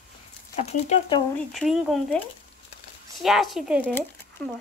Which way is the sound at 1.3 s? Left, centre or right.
Centre.